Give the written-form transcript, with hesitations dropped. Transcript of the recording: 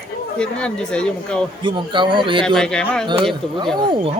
เฮ็ดงานอยู่ไสอยู่หม้องเก่า อยู่หม่องเก่าเฮาก็เฮ็ดอยู่ ไกลไปไกลมาบ่เห็นตัวผู้เดียว เอ้า